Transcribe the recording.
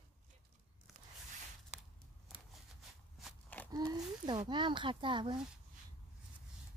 ดอกงามคักจ้าเบิ่ง